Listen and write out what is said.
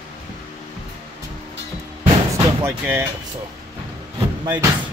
Stuff like that. So I may just